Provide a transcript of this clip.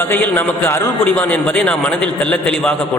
வகையில் நமக்கு அருள் புரிவான் என்பதை நாம் மனதில் தெல்ல தெளிவாக.